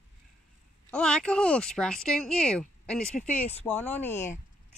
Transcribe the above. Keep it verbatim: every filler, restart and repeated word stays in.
I like a horse brass, don't you? And it's my first one on here.